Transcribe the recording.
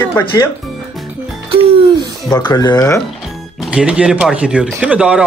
Et bakayım. Bakalım. Geri geri park ediyorduk değil mi? Daha rahat.